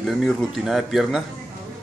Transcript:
Es mi rutina de pierna.